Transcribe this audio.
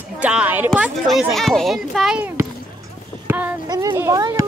Died. It was freezing cold. Environment? An environment.